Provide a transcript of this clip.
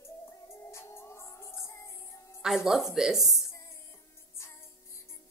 I love this.